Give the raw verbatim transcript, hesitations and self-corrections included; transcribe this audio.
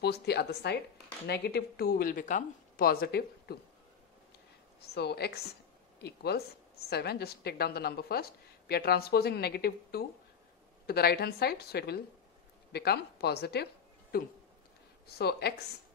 The other side, negative two will become positive two. So x equals seven. Just take down the number first. We are transposing negative two to the right hand side, so it will become positive two. So x